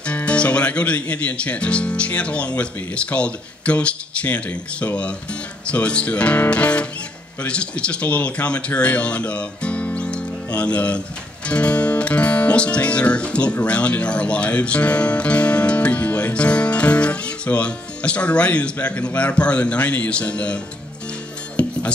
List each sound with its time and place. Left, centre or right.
0.0 s speech: centre
21.6 s music: centre